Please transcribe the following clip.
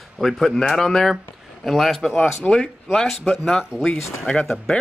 I'll be putting that on there. And last but not least, I got the